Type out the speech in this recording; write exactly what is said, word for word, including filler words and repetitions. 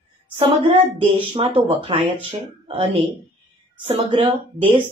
સમગ્ર દેશમાં તો વખણાય જ છે અને સમગ્ર દેશ.